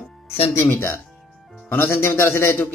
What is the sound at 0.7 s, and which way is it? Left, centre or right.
Speech, left.